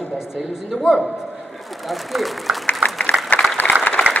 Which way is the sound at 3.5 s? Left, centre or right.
Left.